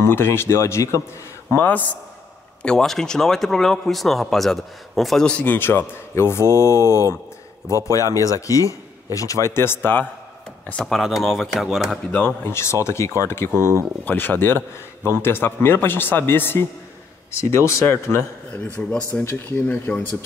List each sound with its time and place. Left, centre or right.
0.0 s speech: left
1.5 s speech: left
2.6 s speech: centre
5.4 s speech: left
10.8 s speech: centre
11.9 s speech: centre
12.4 s speech: left; by 19.2 s centre
19.2 s speech: left